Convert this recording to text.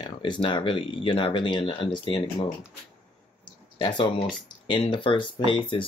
It's not really, you're not really in the understanding mode. That's almost in the first place is